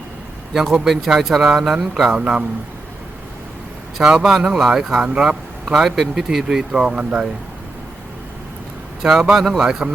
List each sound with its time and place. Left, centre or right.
0.9 s speech: centre
2.1 s a man's voice: centre
4.0 s speech: centre
9.0 s speech: centre
9.6 s speech: centre